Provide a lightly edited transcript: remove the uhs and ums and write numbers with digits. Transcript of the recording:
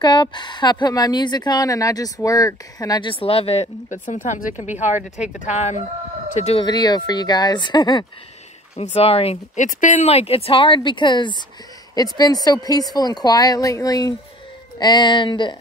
Up, I put my music on and I just work and I just love it. But sometimes it can be hard to take the time to do a video for you guys. I'm sorry. It's been like, it's hard because it's been so peaceful and quiet lately. And